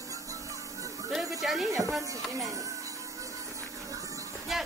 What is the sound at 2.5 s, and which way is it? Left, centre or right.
Music, right.